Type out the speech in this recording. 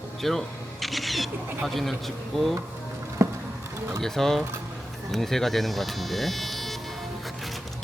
제로 사진을 찍고 여기서 인쇄가 되는 것 같은데.